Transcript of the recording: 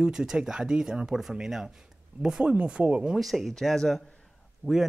You to take the hadith and report it from me. Now, before we move forward, when we say Ijazah, we are